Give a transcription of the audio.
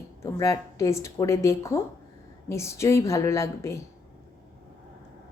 তোমরা টেস্ট করে দেখো, নিশ্চয়ই ভালো লাগবে।